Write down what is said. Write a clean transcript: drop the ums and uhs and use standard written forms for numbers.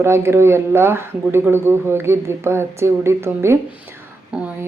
ಊರಾಗಿರೋ ಎಲ್ಲ ಗುಡಿಗಳಿಗೂ ಹೋಗಿ ದೀಪ ಹಚ್ಚಿ ಉಡಿ ತುಂಬಿ.